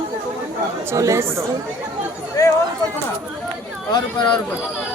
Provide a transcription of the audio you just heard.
চলে এসেছি।